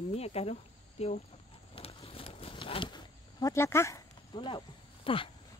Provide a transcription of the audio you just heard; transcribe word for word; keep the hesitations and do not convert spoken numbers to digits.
เนี่ยกันเนาะเตียว หมดแล้วคะ หมดแล้ว ป่ะ